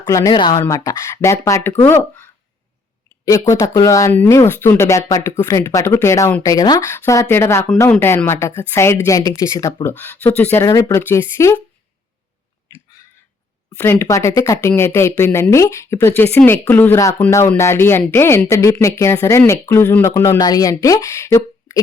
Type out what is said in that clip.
అనేవి రావన్నమాట. బ్యాక్ పార్ట్కు ఎక్కువ తక్కువ అన్నీ వస్తుంటాయి. బ్యాక్ పార్ట్కు ఫ్రంట్ పార్ట్కు తేడా ఉంటాయి కదా. సో అలా తేడా రాకుండా ఉంటాయి అన్నమాట సైడ్ జాయింటింగ్ చేసేటప్పుడు. సో చూసారు కదా, ఇప్పుడు వచ్చేసి ఫ్రంట్ పార్ట్ అయితే కటింగ్ అయితే అయిపోయిందండి. ఇప్పుడు వచ్చేసి నెక్ లూజ్ రాకుండా ఉండాలి అంటే, ఎంత డీప్ నెక్ అయినా సరే నెక్ లూజ్ ఉండకుండా ఉండాలి అంటే.